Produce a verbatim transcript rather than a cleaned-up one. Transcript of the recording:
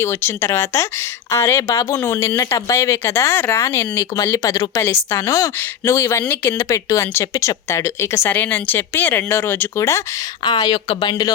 వచ్చిన తర్వాత, అరే బాబు, నువ్వు నిన్నటి అబ్బాయివే కదా, రా, నేను నీకు మళ్ళీ పది రూపాయలు ఇస్తాను, నువ్వు ఇవన్నీ కింద పెట్టు అని చెప్పి చెప్తాడు. ఇక సరేనని చెప్పి రెండో రోజు కూడా ఆ యొక్క బండిలో.